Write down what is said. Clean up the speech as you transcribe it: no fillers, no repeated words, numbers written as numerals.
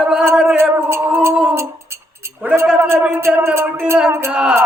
రేపు కొడకన్న బిడ్డన్న పుట్టినాక.